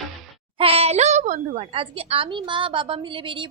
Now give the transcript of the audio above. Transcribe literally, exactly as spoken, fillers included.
Hello বন্ধুগণ, আজকে আমি মা বাবা মিলে বেরিয়ে।